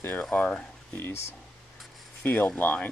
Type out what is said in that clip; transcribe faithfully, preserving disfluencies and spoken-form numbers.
There are these field lines.